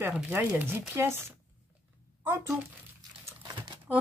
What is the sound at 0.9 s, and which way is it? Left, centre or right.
Speech, right.